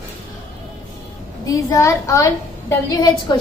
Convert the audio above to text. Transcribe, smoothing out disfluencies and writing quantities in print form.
These are all WH questions.